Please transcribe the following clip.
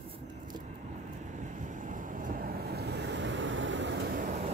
(no speech)